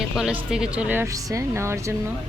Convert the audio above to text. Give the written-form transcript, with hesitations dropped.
College থেকে চলে আসছে নেওয়ার জন্য।